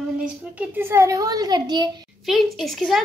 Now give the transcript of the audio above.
मैंने इसमें कितने सारे होल कर दिए। फ्रेंड्स, इसके साथ।